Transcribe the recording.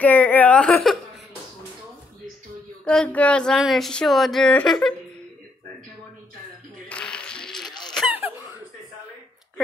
Girl. Good girl's on her shoulder. Qué bonita.